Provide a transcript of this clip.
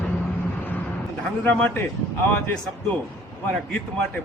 ધાંગધ્રા માટે આવા જે શબ્દો અમારા ગીત માટે.